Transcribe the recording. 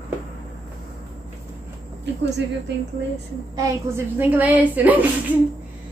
Inclusive eu tenho que ler esse. É, inclusive tem que ler esse, né?